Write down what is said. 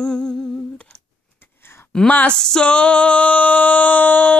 My soul.